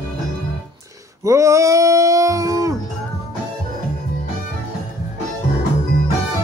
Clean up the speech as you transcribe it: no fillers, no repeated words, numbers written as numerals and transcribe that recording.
Oh!